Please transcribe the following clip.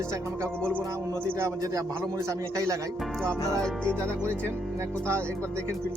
আমি কাউকে বলবো না, উন্নতিটা যেটা ভালো মরিচ আমি একাই লাগাই। তো আপনারা এই দাদা করেছেন, এক কথা একবার দেখেন।